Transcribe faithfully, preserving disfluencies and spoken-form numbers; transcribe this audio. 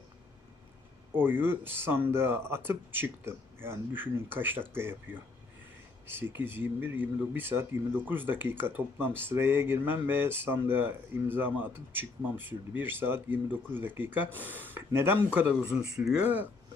Oyu sandığa atıp çıktım. Yani düşünün kaç dakika yapıyor. sekiz, yirmi bir, yirmi dokuz, bir saat yirmi dokuz dakika toplam sıraya girmem ve sandığa imzamı atıp çıkmam sürdü. bir saat yirmi dokuz dakika. Neden bu kadar uzun sürüyor?